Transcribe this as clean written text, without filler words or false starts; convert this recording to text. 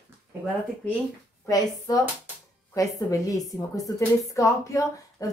E guardate qui, questo è bellissimo, questo telescopio.